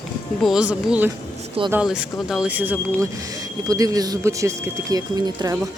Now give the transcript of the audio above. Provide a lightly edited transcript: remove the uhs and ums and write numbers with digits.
Бо забули, складались, складались і забули. І подивлюсь зубочистки такі, як мені треба.